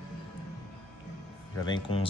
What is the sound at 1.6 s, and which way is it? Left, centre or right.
Speech, centre.